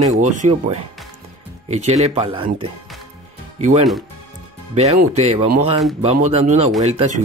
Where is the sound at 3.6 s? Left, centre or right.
Centre.